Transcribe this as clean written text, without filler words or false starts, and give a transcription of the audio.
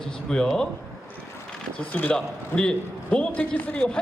주시고요. 좋습니다. 우리 모범택시3.